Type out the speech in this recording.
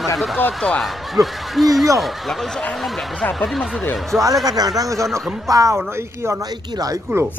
Gatot Kaca ah. Loh, iya. Lah kok iso alam gak bersahabat iki maksudnya ya? Soalnya kadang-kadang wis ono gempa, ono iki lah iku lho.